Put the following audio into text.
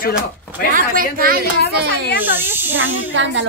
Ya, pues cállense. Gran escándalo.